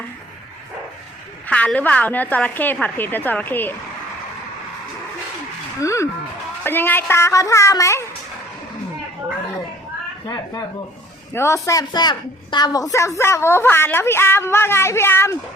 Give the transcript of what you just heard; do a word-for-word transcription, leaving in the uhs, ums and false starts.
ผ่านหรือเปล่าเนื้อจระเข้ผัดเผ็ดเนื้อจระเข้ อืมเป็นยังไงตาเขาท่าไหม แซ่บแซ่บลูก โอ้แซ่บแซ่บตาบอกแซ่บแซ่บโอ้ผ่านแล้วพี่อาร์มว่าไงพี่อาร์ม